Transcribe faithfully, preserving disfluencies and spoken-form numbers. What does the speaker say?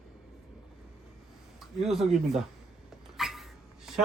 이 녀석입니다.